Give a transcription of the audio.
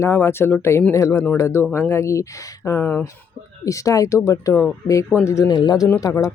ವಾಚಲ್ಲೂ ಟೈಮ್ನೇ ಅಲ್ವಾ ನೋಡೋದು. ಹಾಗಾಗಿ ಇಷ್ಟ ಆಯಿತು. ಬಟ್ ಬೇಕು ಅಂದಿದ್ದನ್ನು ಎಲ್ಲದನ್ನು ತಗೊಳಕ್ಕೆ.